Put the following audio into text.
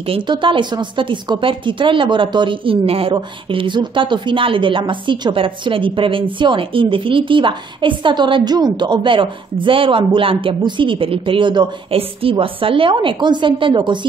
In totale sono stati scoperti 3 lavoratori in nero. Il risultato finale della massiccia operazione di prevenzione, in definitiva, è stato raggiunto, ovvero 0 ambulanti abusivi per il periodo estivo a San Leone, consentendo così